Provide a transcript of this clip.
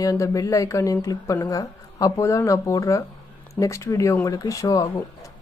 அந்த பெல் ஐக்கானையும் கிளிக் பண்ணுங்கள். அப்போதான் நான் போடுற நெக்ஸ்ட் வீடியோ உங்களுக்கு ஷோ ஆகும்.